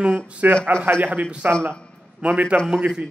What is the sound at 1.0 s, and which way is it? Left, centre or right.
A man's voice, right.